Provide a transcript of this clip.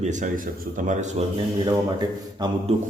બેસાડી શકશો. તમારે સ્વજ્ઞાન મેળવવા માટે આ મુદ્દો.